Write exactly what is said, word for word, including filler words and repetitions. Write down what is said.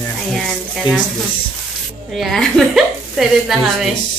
Ayan, Taste this. Ayan. Excited na kami.